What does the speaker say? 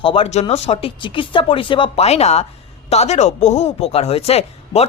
হবার জন্য সঠিক চিকিৎসা পরিষেবা পায় না, তাদেরও বহু উপকার হয়েছে।